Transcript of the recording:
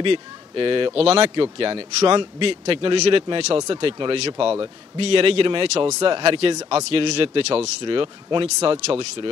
Bir olanak yok yani. Şu an bir teknoloji üretmeye çalışsa teknoloji pahalı. Bir yere girmeye çalışsa herkes asgari ücretle çalıştırıyor. 12 saat çalıştırıyor.